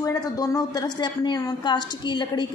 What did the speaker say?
हुए ना तो दोनों तरफ से अपने काष्ठ की लकड़ी।